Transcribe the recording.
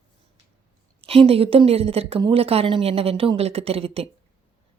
இந்த யுத்தம் நேர்ந்ததற்கு மூல காரணம் என்னவென்று உங்களுக்கு தெரிவித்தேன்.